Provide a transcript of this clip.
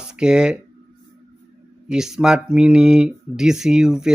আজকে smart mini DC.